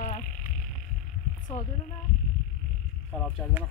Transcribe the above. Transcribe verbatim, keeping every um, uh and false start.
چادر من. خراب کردن.